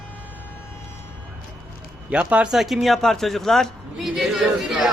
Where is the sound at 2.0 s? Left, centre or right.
Right.